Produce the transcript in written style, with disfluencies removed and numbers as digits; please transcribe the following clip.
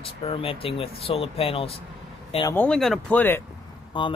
Experimenting with solar panels, and I'm only going to put it on the